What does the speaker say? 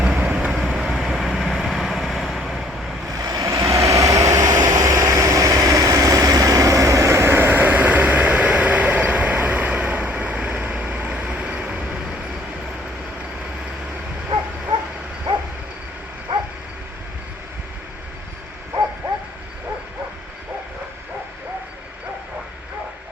(no speech)